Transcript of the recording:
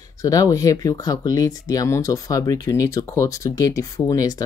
So that will help you calculate the amount of fabric you need to cut to get the fullness that